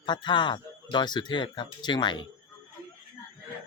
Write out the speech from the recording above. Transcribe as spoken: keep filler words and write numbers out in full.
พระธาตุดอยสุเทพครับ เชียงใหม่